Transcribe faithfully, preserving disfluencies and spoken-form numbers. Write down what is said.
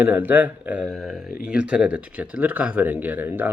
Genelde e, İngiltere'de tüketilir. Kahverengi eroin de.